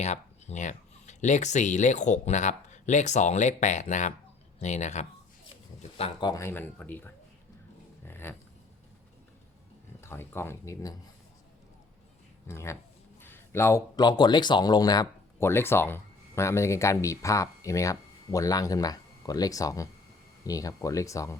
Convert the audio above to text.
ครับเนี่ยเลข 4 เลข 6 นะครับ เลข 2 เลข 8 นะครับนี่นะครับผมจะตั้งกล้องให้มันพอดีก่อน นะฮะ ถอยกล้องอีกนิดนึง นี่ครับ เราลองกดเลข 2 ลงนะครับ กดเลข2มามันจะเป็นการบีบภาพเห็นไหมครับบนล่างขึ้นมา กดเลข 2 นี่ครับกดเลข 2